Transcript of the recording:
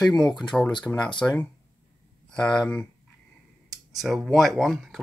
Two more controllers coming out soon. So a white one, can't